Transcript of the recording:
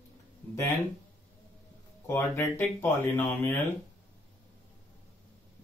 Then quadratic polynomial.